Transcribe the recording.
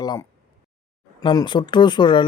நம் சுற்றுச்சூழல்.